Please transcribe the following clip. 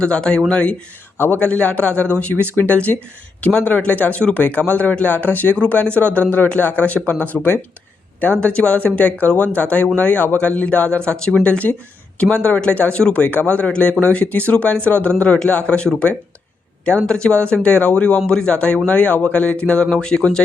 जात आहे उन्हाळी, आवक आलेली 18,220 क्विंटलची. किमान दर भेटले 400 रुपये, कमाल दर भेटले 1801 रुपये आणि सर्वात दर भेटले 1150 रुपये. त्यानंतरची बाजार समिती आहे कळवण, जात आहे उन्हाळी, आवक आलेली 10,700 क्विंटलची. किमान दर भेटले 400 रुपये, कमाल दर भेटले 1930 रुपये आणि सर्वात दर भेटले 1100 रुपये. त्यानंतरची बाजार समिती आहे राहुरी वांबोरी, जात आहे उन्हाळी, आवक आलेली 3939.